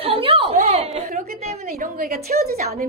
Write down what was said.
네. 그렇기 때문에 이런 거 그러니까 채워지지 않으면.